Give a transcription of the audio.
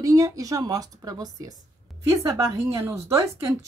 E já mostro para vocês. Fiz a barrinha nos dois cantinhos.